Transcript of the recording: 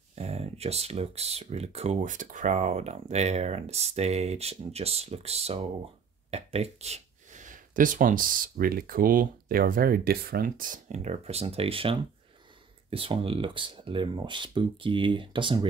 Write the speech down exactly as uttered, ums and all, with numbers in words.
Uh, just looks really cool with the crowd down there and the stage, and just looks so epic. This one's really cool. They are very different in their presentation. This one looks a little more spooky, doesn't really